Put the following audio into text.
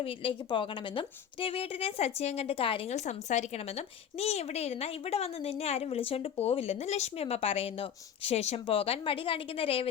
വീട്ടിലേക്ക് പോകണമെന്നും രവിയേട്ടനെ സച്ചിയെ കണ്ട് കാര്യങ്ങൾ സംസാരിക്കണമെന്നും നീ ഇവിടെ ഇരുന്നാൽ ഇവിടെ വന്ന് നിന്നെ ആരും വിളിച്ചോണ്ട് പോവില്ലെന്നും ലക്ഷ്മിയമ്മ പറയുന്നു. ശേഷം പോകാൻ മടി കാണിക്കുന്ന രേവതി.